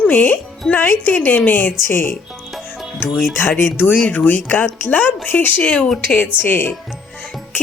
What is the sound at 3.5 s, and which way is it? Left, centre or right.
Speech, left.